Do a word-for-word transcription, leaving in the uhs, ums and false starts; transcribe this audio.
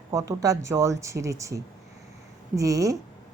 কতটা জল ছেড়েছে যে।